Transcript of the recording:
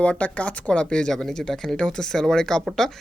সালোয়ারটা কাজ করা পেয়ে যাবেন। এই যে দেখেন, এটা হচ্ছে সালোয়ারের কাপড়টা।